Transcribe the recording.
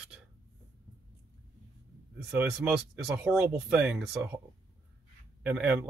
So it's a horrible thing. And